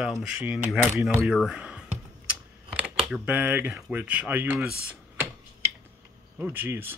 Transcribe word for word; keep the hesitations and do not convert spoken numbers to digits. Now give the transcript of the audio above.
Machine. You have, you know, your your bag, which I use. Oh, geez.